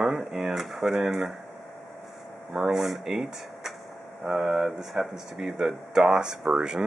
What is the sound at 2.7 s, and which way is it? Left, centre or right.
Speech, centre.